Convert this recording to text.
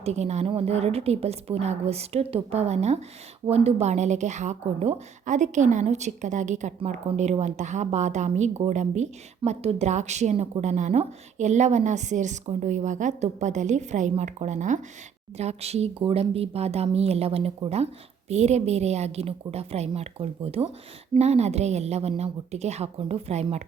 ನಾನು ಒಂದು 2 table spoon ಆಗುವಷ್ಟು ತುಪ್ಪವನ್ನು ಒಂದು ಬಾಣಲೆಗೆ ಹಾಕ್ಕೊಂಡು ಅದಕ್ಕೆ ನಾನು ಚಿಕ್ಕದಾಗಿ ಕಟ್ ಮಾಡಿಕೊಂಡಿರುವಂತಹ ಬಾದಾಮಿ, ಗೋಡಂಬಿ ಮತ್ತು ದ್ರಾಕ್ಷಿಯನ್ನು ಕೂಡ ನಾನು ಎಲ್ಲವನ್ನು ಸೇರಿಸ್ಕೊಂಡು ಇವಾಗ ತುಪ್ಪದಲ್ಲಿ ಫ್ರೈ ಮಾಡ್ಕೊಳ್ಳೋಣ. ದ್ರಾಕ್ಷಿ, ಗೋಡಂಬಿ, ಬಾದಾಮಿ ಎಲ್ಲವನ್ನು ಕೂಡ ಬೇರೆ ಬೇರೆಯಾಗಿಯೂ ಕೂಡ ಫ್ರೈ ಮಾಡ್ಕೊಳ್ಬೋದು. ನಾನಾದರೆ ಎಲ್ಲವನ್ನು ಒಟ್ಟಿಗೆ ಹಾಕ್ಕೊಂಡು ಫ್ರೈ.